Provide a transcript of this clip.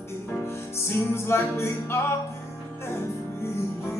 It seems like we argue every